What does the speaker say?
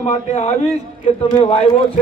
માટે આવીશ કે તમે વાવ્યો છે.